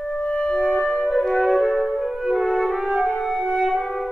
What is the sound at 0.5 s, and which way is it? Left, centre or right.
Music, centre.